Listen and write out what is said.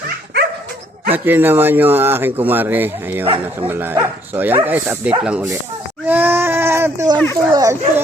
At yun naman yung aking kumare. Ayun, nasa malayo. So ayan guys, update lang uli. Yeah, tuwan-tuwa siya.